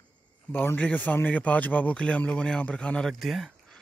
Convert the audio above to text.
Boundary के सामने के 5 बाबू के लिए हम लोगों ने यहाँ पर खाना रख दिया है।